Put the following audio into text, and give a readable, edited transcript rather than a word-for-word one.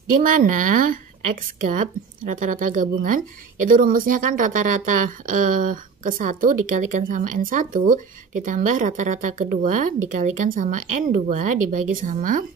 Di mana XGAB, rata-rata gabungan, itu rumusnya kan rata-rata ke-1 dikalikan sama N1 ditambah rata-rata kedua dikalikan sama N2 dibagi sama